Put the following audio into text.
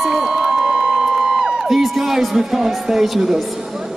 These guys we've got on stage with us.